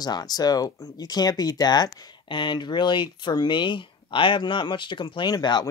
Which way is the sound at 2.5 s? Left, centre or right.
Left.